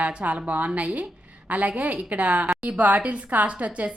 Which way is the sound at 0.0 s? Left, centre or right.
Right.